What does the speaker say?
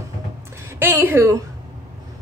Anywho.